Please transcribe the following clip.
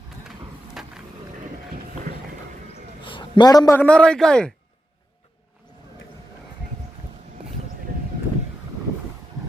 Madam बघणार आहे काय?